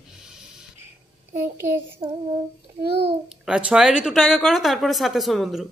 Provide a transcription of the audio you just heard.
একে সমুদ্র। আর ছয় ঋতুটা আগে করো, তারপরে সাথে সমুদ্র।